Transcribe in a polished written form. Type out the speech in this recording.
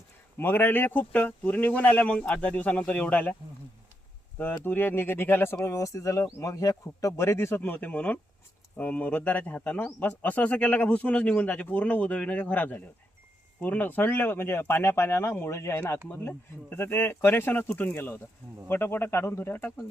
मग राहिले हे खुपटं, तूर निघून आल्या. मग 8-10 दिवसानंतर एवढं आल्या तर तुरी निघायला सगळं व्यवस्थित झालं. मग ह्या खुपटं बरे दिसत नव्हते म्हणून रोजदाराच्या हातानं बस असं असं केलं का भुसकूनच निघून जायचे. पूर्ण उदळीनं ते खराब झाले होते, पूर्ण सडले, म्हणजे पाण्यानं मुळे जे आहे ना आतमधले, त्याचं ते कनेक्शनच तुटून गेलं होतं. पटापट काढून धुऱ्या टाकून.